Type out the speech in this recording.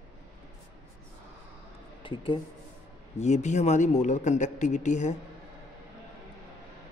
ठीक है, ये भी हमारी मोलर कंडक्टिविटी है।